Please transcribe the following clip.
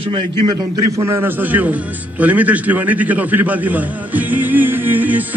Εκεί με τον Τρύφωνα Αναστασίου, τον Δημήτρη Σκληβανίτη και τον Φίλιππα Δήμα.